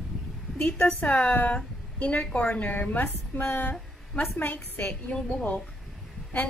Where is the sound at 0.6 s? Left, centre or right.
Left.